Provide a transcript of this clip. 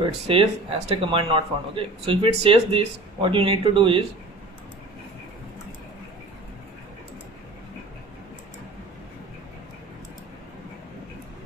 It says hashtag command not found. Okay, so if it says this, what you need to do is